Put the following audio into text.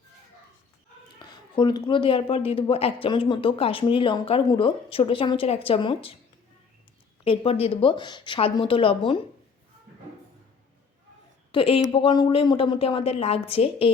হলুদ গুঁড়ো দেওয়ার পর দিয়ে দেবো 1 চামচ মতো কাশ্মীরি লঙ্কার গুঁড়ো, ছোটো চামচের 1 চামচ। এরপর দিয়ে দেবো স্বাদ মতো লবণ। তো এই উপকরণগুলোই মোটামুটি আমাদের লাগছে। এই।